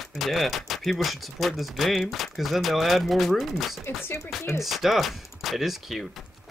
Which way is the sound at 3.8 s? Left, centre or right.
Left.